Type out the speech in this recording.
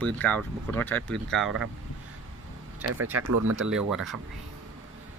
ปืนกาวบางคนก็ใช้ปืนกาวนะครับ ใช้ไฟแช็กลนมันจะเร็วกว่านะครับ